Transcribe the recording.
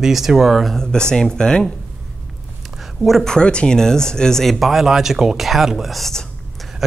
These two are the same thing. What a protein is, is a biological catalyst. A